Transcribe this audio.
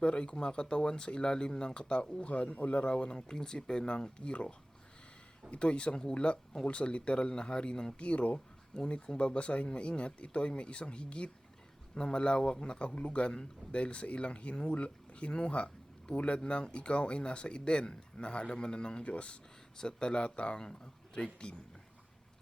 Ay kumakatawan sa ilalim ng katauhan o larawan ng prinsipe ng Tiro. Ito ay isang hula tungkol sa literal na hari ng Tiro, ngunit kung babasahing maingat, ito ay may isang higit na malawak na kahulugan dahil sa ilang hinuha tulad ng "Ikaw ay nasa Eden na halamanan ng Diyos" sa talatang 13.